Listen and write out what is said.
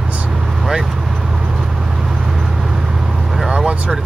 Right? I once heard it.